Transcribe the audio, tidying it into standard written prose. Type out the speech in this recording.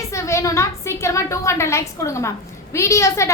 வேணும்னா சீக்கிரமாக 200 லைக்ஸ் கொடுங்க மேம். வீடியோஸை.